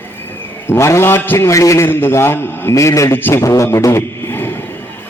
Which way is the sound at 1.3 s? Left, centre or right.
Left.